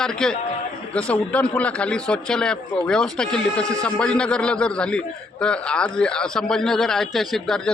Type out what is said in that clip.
सारखे जसं उड्डाणपुलाखाली शौचालय व्यवस्था केली, तशी संभाजीनगरला जर झाली तर आज संभाजीनगर ऐतिहासिक दर्जा.